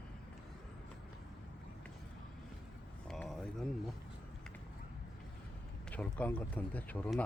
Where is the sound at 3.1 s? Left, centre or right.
Centre.